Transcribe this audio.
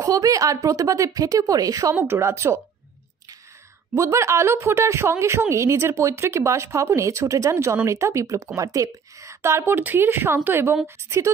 ক্ষোভে আর প্রতিবাদে ফেটে পড়ে সমগ্র রাজ্য। বুধবার আলো ফোটার সঙ্গে সঙ্গে নিজের পৈতৃক বাসভবনে ছুটে যান জননেতা বিপ্লব কুমার দেব। তারপর ধীর, শান্ত এবং স্থিত।